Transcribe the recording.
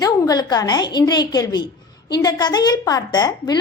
இது உங்களுக்கான இன்றைய கேள்வி. இந்த கதையில் பார்த்த.